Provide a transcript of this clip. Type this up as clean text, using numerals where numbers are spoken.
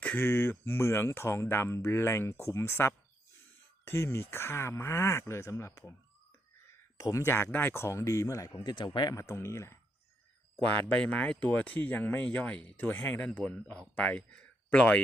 คือเหมืองทองดำแหล่งขุมทรัพย์ ที่มีค่ามากเลยสำหรับผม ผมอยากได้ของดีเมื่อไหร่ผมก็จะแวะมาตรงนี้แหละ กวาดใบไม้ตัวที่ยังไม่ย่อยตัวแห้งด้านบนออกไป ปล่อย